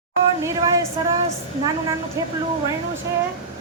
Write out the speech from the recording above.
નિર્વાએ સરસ નાનું નાનું થેપલું વણ્યું છે.